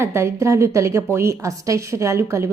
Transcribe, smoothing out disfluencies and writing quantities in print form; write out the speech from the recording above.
దరిద్రాలు తొలగిపోయి అష్టైశ్వర్యాలు కలుగు.